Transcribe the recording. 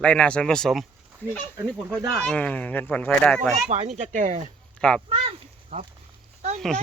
ไรนาสวนผสม นี่อันนี้ผลพลอยได้ เป็นผลพลอยได้ไป เพราะว่าฝ่ายนี่จะแก่ ครับ ครับ